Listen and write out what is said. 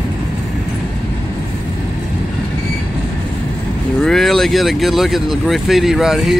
You really get a good look at the graffiti right here.